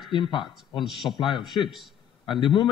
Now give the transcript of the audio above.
Impact on supply of ships. And the moment